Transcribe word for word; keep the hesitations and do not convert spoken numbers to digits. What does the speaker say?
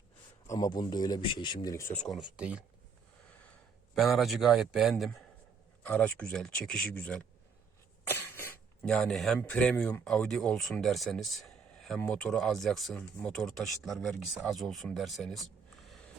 Ama bunda öyle bir şey şimdilik söz konusu değil. Ben aracı gayet beğendim. Araç güzel, çekişi güzel. Yani hem premium Audi olsun derseniz, hem motoru az yaksın, motor taşıtlar vergisi az olsun derseniz.